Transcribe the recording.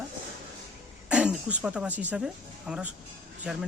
কুশপাতাবাসী হিসাবে আমরা চেয়ারম্যান।